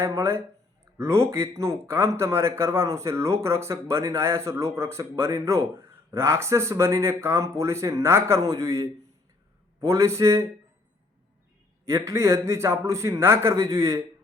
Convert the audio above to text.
મળે. લોકહિતનું કામ તમારે કરવાનું છે. લોકરક્ષક બનીને આવ્યા છો, લોકરક્ષક બનીને રહો. રાક્ષસ બનીને કામ પોલીસે ના કરવું જોઈએ. પોલીસે એટલી હદની ચાપલુસી ના કરવી જોઈએ.